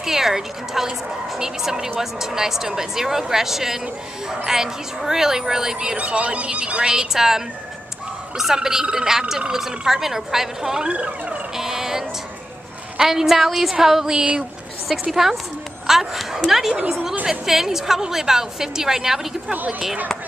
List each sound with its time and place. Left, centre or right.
0.0 s speech: centre
5.9 s speech: right; by 7.4 s centre
8.5 s speech: centre
10.9 s speech: right
11.5 s a sound: centre
13.0 s a woman's voice: centre